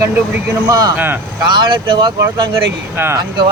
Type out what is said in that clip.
கண்டுபிடிக்கணுமா? காலத்தை வா குளத்தாங்கரைக்கு. அங்க.